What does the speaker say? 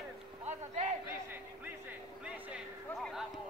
Bliže, bliže, bliže! Bravo!